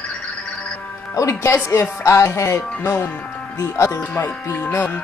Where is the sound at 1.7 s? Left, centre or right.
Left.